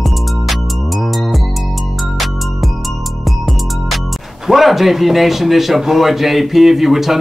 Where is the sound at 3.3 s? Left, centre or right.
Centre.